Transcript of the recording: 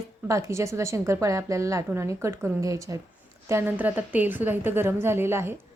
बाकीच्यासुद्धा शंकरपाळ्या आपल्याला लाटून आणि कट करून घ्यायच्या आहेत. त्यानंतर आता तेलसुद्धा इथं गरम झालेलं आहे.